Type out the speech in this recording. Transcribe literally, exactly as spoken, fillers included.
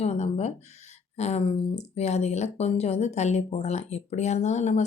நம்ம வியாதிகளை கொஞ்சம் வந்து தள்ளி போடலாம். எப்படியா இருந்தாலும் நம்ம.